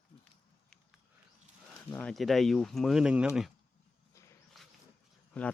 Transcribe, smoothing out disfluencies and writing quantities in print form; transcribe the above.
น่าจะได้อยู่มื้อหนึ่งครับนี่ เวลา